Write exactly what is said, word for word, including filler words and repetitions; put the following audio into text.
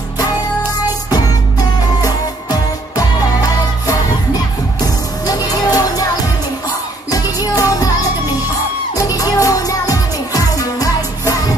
How you like that? Now, look at you, now look at me. Look at you, now look at me. Look at you, now look at me. How you like that?